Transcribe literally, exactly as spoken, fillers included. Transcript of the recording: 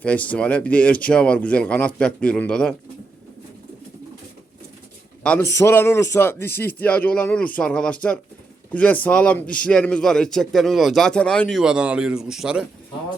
Festivale. Bir de erkeği var güzel, kanat bekliyor onda da. Hani soran olursa, dişi ihtiyacı olan olursa arkadaşlar, güzel sağlam dişilerimiz var, erkeklerimiz var. Zaten aynı yuvadan alıyoruz kuşları. Hava.